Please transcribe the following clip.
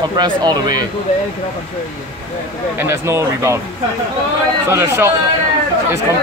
Compressed all the way, and there's no rebound. So the shock is